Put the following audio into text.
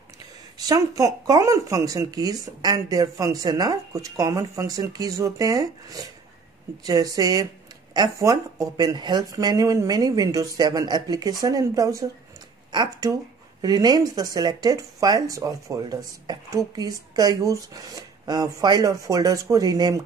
Some common function keys and their function are, कुछ common function keys होते हैं जैसे F1 open help menu in many Windows 7 application and browser. F2 renames the selected files or folders. F2 keys का use file और folders को rename.